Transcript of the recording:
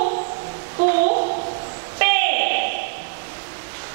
Pu, Pe.